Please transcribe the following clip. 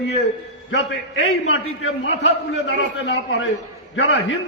দিয়ে যাতে এই মাটিতে মাথা তুলে দাঁড়াতে না পারে, যারা হিন্দু।